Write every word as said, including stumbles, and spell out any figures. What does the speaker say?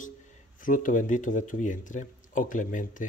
fruto bendito de tu vientre, oh clemente,